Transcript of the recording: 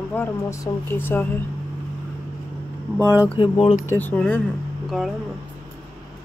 बाहर मौसम किसा है, बालक है बोलते सुने हैं गाला में।